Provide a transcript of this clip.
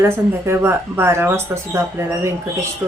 संध्याकाळी 12 वाजता सुद्धा आपल्याला व्यंकटेश.